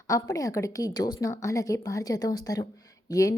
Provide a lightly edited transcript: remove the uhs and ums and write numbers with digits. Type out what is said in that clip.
అప్పుడే అక్కడికి జ్యోత్స్న అలాగే పారిజాతం వస్తారు. ఏం?